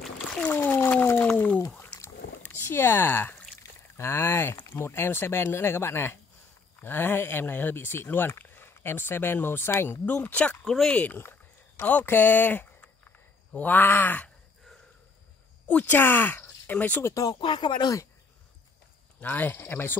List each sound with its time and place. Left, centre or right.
0.0 s a sound: centre
0.5 s a sound: left
2.4 s a sound: left
3.9 s speech: left
10.0 s speech: left
10.6 s speech: centre
10.9 s speech: left
15.7 s speech: centre
17.0 s speech: left
19.2 s speech: left